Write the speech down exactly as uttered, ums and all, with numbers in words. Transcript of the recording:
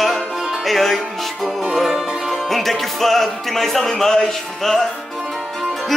É em Lisboa, onde é que o fado tem mais alma e mais verdade.